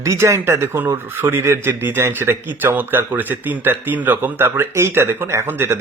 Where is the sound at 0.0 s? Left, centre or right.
Right.